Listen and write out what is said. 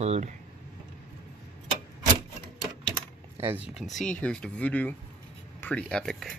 As you can see, here's the Voodoo. Pretty epic.